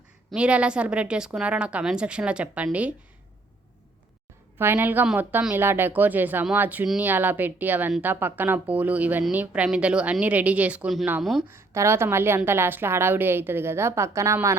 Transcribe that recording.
మీరు ఎలా సెలబ్రేట్ చేసుకున్నారో నాకు కమెంట్ సెక్షన్లో చెప్పండి. ఫైనల్గా మొత్తం ఇలా డెకోర్ చేసాము. ఆ చున్నీ అలా పెట్టి అవంతా పక్కన పూలు ఇవన్నీ ప్రమిదలు అన్నీ రెడీ చేసుకుంటున్నాము. తర్వాత మళ్ళీ అంతా లాస్ట్లో హడావిడి అవుతుంది కదా. పక్కన మా